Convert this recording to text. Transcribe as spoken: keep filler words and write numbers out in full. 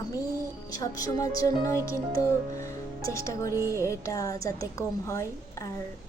আমি সব সময়ের জন্যই কিন্তু চেষ্টা করি এটা যাতে কম হয় আর।